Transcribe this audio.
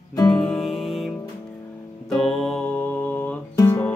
Mi, Do, Sol.